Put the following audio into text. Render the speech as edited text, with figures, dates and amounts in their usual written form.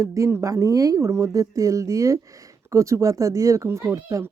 দিন বানিয়েই ওর মধ্যে তেল দিয়ে কচু পাতা দিয়ে এরকম করতাম।